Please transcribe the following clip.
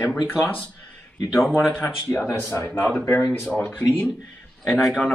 Emery cloth. You don't want to touch the other side. Now the bearing is all clean, and I'm gonna